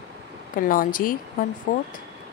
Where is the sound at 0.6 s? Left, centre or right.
Left.